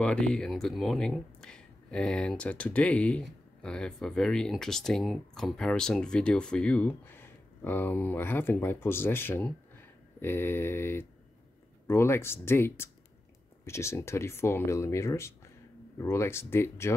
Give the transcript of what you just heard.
Everybody, and good morning. And today I have a very interesting comparison video for you. I have in my possession a Rolex Date, which is in 34 millimeters, Rolex Datejust.